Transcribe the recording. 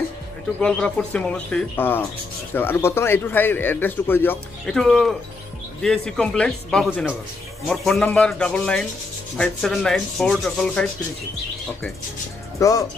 এইটো গোৱালপাৰা পশ্চিম সমষ্টি। অঁ, আচ্ছা, আৰু বৰ্তমান এইটো ঠাইৰ এড্ৰেছটো কৈ দিয়ক। এইটো DAC complex, Bapuji Nagar. মোৰ ফোন নম্বৰ 9957945536। Okay, তো।